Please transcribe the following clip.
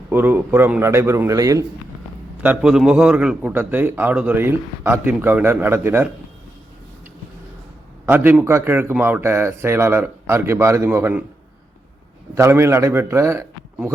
ஒரு புறம் நடைபெறும் நிலையில் தற்போது முகவர்கள் கூட்டத்தை ஆடுதுறையில் அதிமுகவினர் நடத்தினர். அதிமுக கிழக்கு மாவட்ட செயலாளர் RK Bharathi மோகன் தலைமையில் நடைபெற்ற.